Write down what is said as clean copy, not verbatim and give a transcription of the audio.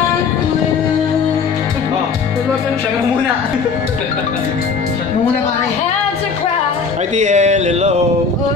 Oh, shot mo muna. Shot mo muna, pare. Hi TL, hello.